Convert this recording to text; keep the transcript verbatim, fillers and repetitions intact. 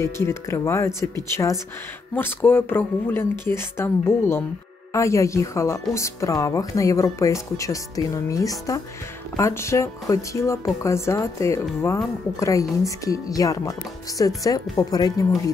Які відкриваються під час морської прогулянки Стамбулом. А я їхала у справах на європейську частину міста, адже хотіла показати вам український ярмарок. Все це у попередньому відео.